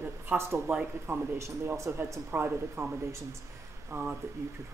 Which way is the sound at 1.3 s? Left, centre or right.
Right.